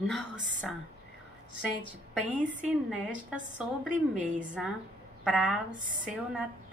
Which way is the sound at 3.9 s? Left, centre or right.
Right.